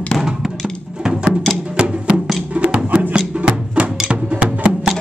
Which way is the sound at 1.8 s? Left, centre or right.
Centre.